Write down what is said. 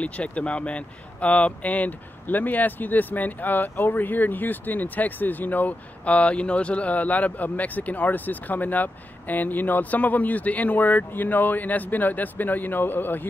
Check them out, man. And let me ask you this, man. Over here in Houston and Texas, you know, there's a lot of Mexican artists coming up, and you know, some of them use the N-word, you know, and that's been a you know, a huge.